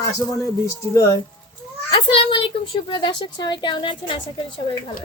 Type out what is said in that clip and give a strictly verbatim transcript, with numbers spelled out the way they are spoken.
আসে মানে বৃষ্টি লয়। আসসালামু আলাইকুম সুপ্রিয় দর্শক, সবাই কেমন আছেন? আশা করি সবাই ভালো।